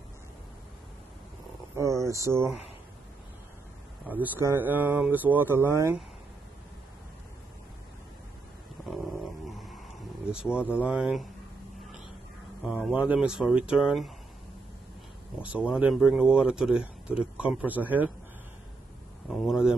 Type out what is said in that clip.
Alright, so I just got this water line. This water line. One of them is for return. So one of them bring the water to the compressor head, and one of them.